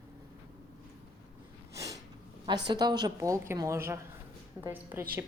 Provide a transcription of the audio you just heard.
А сюди вже полки може десь причепити.